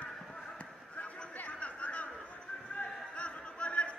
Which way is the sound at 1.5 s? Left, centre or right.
Left.